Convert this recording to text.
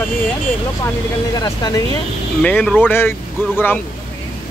कमी है, देख लो, पानी निकलने का रास्ता नहीं है। मेन रोड है गुरुग्राम।